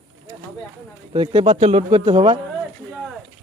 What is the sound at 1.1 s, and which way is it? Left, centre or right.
Speech, centre.